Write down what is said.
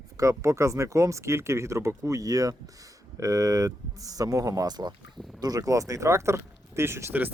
Показником, скільки в гідробаку є самого масла. Дуже класний трактор. 1400.